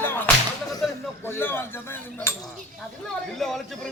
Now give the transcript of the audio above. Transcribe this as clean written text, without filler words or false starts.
இல்ல வளைச்ச.